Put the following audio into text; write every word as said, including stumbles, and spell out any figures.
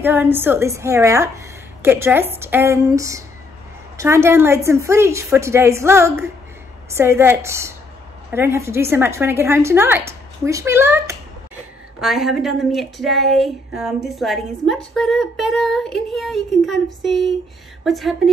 Go and sort this hair out, get dressed, and try and download some footage for today's vlog so that I don't have to do so much when I get home tonight. Wish me luck. I haven't done them yet today. Um, this lighting is much better, better in here. You can kind of see what's happening.